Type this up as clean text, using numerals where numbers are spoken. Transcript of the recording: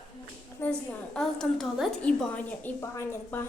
Не знаю, але там туалет і баня, і баня, баня.